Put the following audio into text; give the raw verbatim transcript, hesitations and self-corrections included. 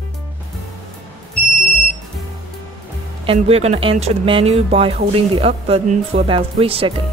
And we're gonna enter the menu by holding the up button for about three seconds.